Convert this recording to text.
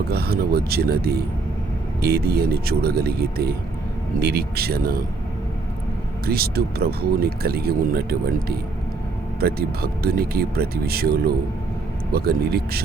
అవగాహన వచ్చినది ఏది అని చూడగలిగితే నిరీక్షణ. క్రీస్తు ప్రభువుని కలిగి ఉన్నటువంటి ప్రతి భక్తునికి ప్రతి విషయంలో ఒక నిరీక్షణ.